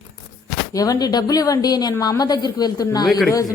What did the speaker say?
ఏవండి, డబ్బులు ఇవ్వండి, నేను మా అమ్మ దగ్గరికి వెళ్తున్నా. ఈ రోజు.